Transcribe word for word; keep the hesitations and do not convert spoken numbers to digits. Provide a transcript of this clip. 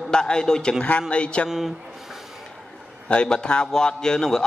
ដាក់អីដូចចង្ហាន់អីចឹងហើយ។ បើថាវត្តយើងនឹងវា